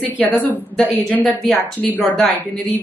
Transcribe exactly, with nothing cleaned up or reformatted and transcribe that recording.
से किया था. So the agent that we actually brought the itinerary.